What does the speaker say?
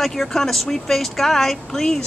Like you're a kind of sweet-faced guy. Please.